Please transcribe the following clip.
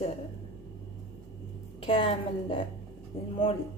كامل ال moule.